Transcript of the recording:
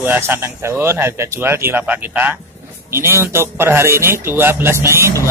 Buah santang daun harga jual di lapak kita. Ini untuk per hari ini 12 Mei.